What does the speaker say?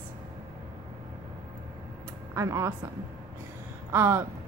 I'm awesome.